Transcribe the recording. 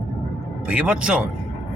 బీభత్సం.